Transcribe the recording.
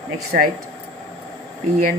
Next right, PN.